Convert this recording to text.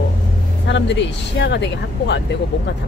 사람들이 시야가 되게 확보가 안 되고 뭔가 다.